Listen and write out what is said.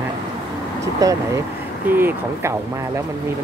Shifter ไหนที่ของเก่ามาแล้วมันมี